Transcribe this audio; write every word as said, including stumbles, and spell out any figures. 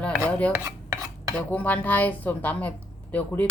เดี๋ยวเดี๋ยว เดี๋ยวคุมพันไทยส้มตำให้เดี๋ยวคุณรีบ